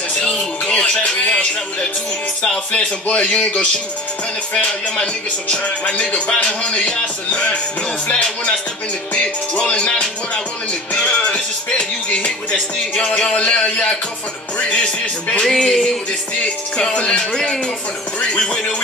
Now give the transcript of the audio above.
School, trapping, yeah, I'm strapped with that tool. Stop flexing, boy, you ain't gon' shoot. 100 fam, yeah, my nigga so true. My nigga buy the 100, yeah, I salute. Blue flag when I step in the bit. Rolling 90, what I roll in the bit. Disrespect, you get hit with that stick. Young Lamb, yeah, I come from the brick. Disrespect, you get hit with that stick. Come from the brick. Yeah, I come from the brick. We winning.